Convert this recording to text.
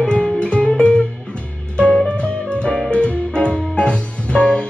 (no speech)